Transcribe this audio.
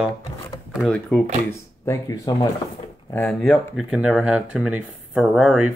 Really cool piece. Thank you so much. And yep, you can never have too many Ferrari.